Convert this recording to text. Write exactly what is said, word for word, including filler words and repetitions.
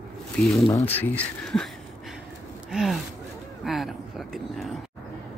Neo-Nazis. I don't fucking know.